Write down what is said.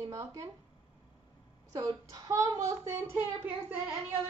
Malkin. So Tom Wilson, Tanner Pearson, any other